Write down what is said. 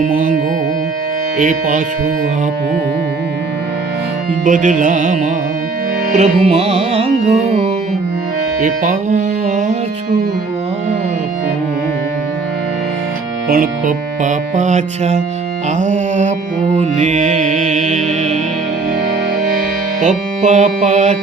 માંગો એ પાછું આપો, બદલામાં પ્રભુ માંગો એ પાછું આપો, પણ પપ્પા પાછા આપો ને, પપ્પા.